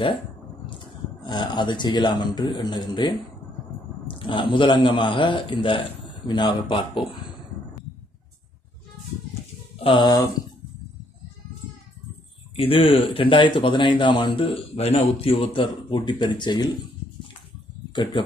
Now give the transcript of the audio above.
அதை செய்யலாம் என்று எண்ணுகின்றேன். முதல் அங்கமாக இந்த வினாவை பார்ப்போம். இது 2015ஆம் ஆண்டு வன உத்தியோகத்தர் போட்டி பரீட்சையில் கேட்க.